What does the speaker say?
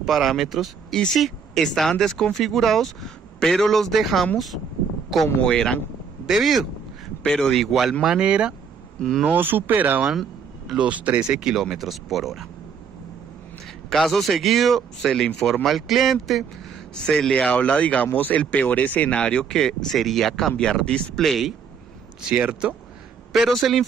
Parámetros y sí, estaban desconfigurados, pero los dejamos como eran debido. Pero de igual manera no superaban los 13 kilómetros por hora. Caso seguido, se le informa al cliente, se le habla, digamos, el peor escenario que sería cambiar display, ¿cierto? Pero se le